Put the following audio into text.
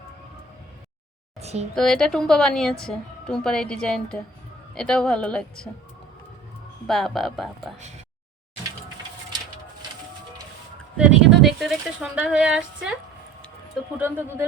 তো এটা টুম্পা বানিয়েছে, টুম্পার এই ডিজাইনটা, এটাও ভালো লাগছে। বা বা বা বা। তো এদিকে তো দেখতে দেখতে সন্ধ্যা হয়ে আসছে। তো ফুটন্ত দুধের।